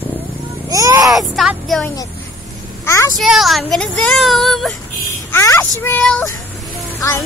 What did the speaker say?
Yeah, stop doing it. Ashriel, I'm gonna zoom. Ashriel, I'm